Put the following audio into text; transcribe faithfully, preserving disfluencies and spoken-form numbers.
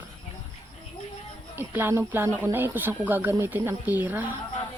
Eh, planong-plano ko na eh kung saan ko gagamitin ang pira.